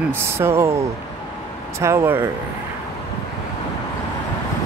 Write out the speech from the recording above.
Seoul Tower.